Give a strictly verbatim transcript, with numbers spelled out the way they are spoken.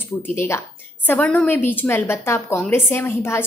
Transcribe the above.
मजबूती देगा। सवर्णों में बीच में अलबत्ता अब कांग्रेस है, वहीं भाजपा।